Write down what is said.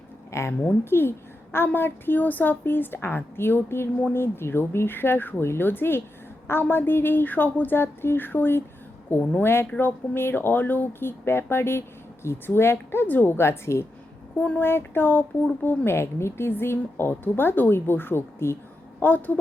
এমনকি আমার থিওসফিস্ট আত্মীয়টির মনে দৃঢ় বিশ্বাস হইল যে আমাদের এই সহযাত্রীর সহিত কোনো এক রকমের অলৌকিক ব্যাপারের কিছু একটা যোগ আছে, কোনো একটা অপূর্ব ম্যাগনেটিজম অথবা দৈবশক্তি অথবা।